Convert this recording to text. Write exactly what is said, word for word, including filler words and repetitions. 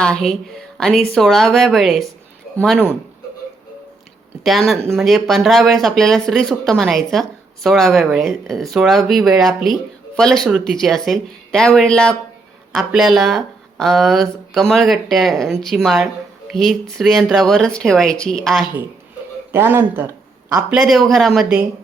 आहे आणि सोळाव्या वेळेस म्हणून त्यान म्हणजे पंधरा वेळेस आपल्याला श्रीसूक्त म्हणायचं. सोळाव्या वेळेस, सोळावी वेळ आपली फलश्रुतीची असेल, त्यावेळेला आपल्याला कमळगट्ट्याची माळ ही श्रीयंत्रावरच ठेवायची आहे. त्यानंतर आपल्या देवघरामध्ये.